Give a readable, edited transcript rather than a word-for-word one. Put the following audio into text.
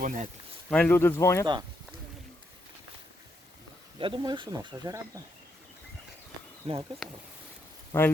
Дзвонити. Най люди дзвонять. Так. Я думаю, що ну, що жеребна. Ну, я казав. Най.